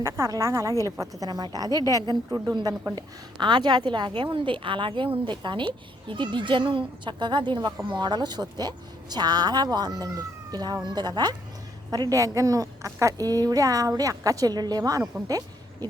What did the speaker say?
కర్రలాగా అలా వెళ్ళిపోతుంది అనమాట. అదే డ్రాగన్ ఫ్రూట్ ఉందనుకోండి, ఆ జాతిలాగే ఉంది, అలాగే ఉంది. కానీ ఇది డిజైను చక్కగా దీని ఒక మోడల్ చూస్తే చాలా బాగుందండి. ఇలా ఉంది కదా. మరి డ్రాగన్ అక్క ఈవిడ ఆవిడ అక్క చెల్లెళ్ళేమో అనుకుంటే.